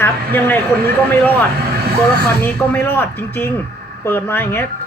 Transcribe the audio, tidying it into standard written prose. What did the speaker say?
ครับยังไงคนนี้ก็ไม่รอด ตัวละครนี้ก็ไม่รอดจริง ๆ เปิดมาอย่างเงี้ย